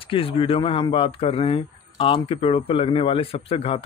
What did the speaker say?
की इस वीडियो में हम बात कर रहे हैं आम के पेड़ों पर लगने वाले सबसे घातक।